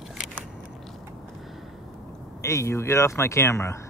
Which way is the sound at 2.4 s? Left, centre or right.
Left.